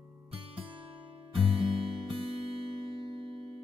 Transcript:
(no speech)